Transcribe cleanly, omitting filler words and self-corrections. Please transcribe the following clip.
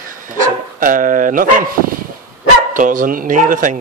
Nothing. Doesn't need a thing.